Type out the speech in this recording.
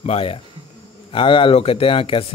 Vaya, haga lo que tenga que hacer.